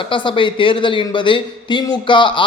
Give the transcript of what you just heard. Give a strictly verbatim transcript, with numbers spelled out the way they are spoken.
சட்டசபை தேர்தல் என்பது திமுக.